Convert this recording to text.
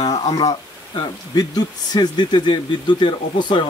আমরা বিদ্যুৎ সেচ দিতে যে বিদ্যুতের অপচয় হয়।